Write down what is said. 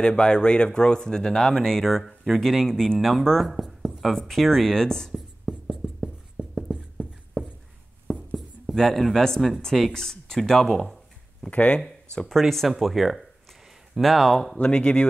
By rate of growth in the denominator, you're getting the number of periods that investment takes to double. Okay, so pretty simple here. Now, let me give you